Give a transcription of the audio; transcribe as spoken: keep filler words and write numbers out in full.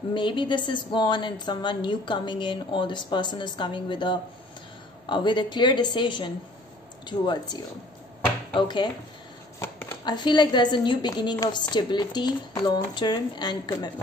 Maybe this is gone and someone new coming in, or this person is coming with a, uh, with a clear decision towards you. Okay, I feel like there's a new beginning of stability, long term and commitment.